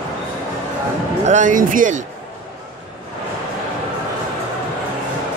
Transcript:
Al a un vièlh.